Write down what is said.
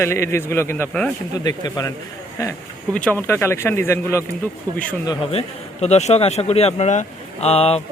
তাহলে এই ড্রেসগুলো কিন্তু আপনারা কিন্তু দেখতে পারেন। হ্যাঁ, খুবই চমৎকার কালেকশন, ডিজাইনগুলো কিন্তু খুবই সুন্দর হবে। তো দর্শক, আশা করি আপনারা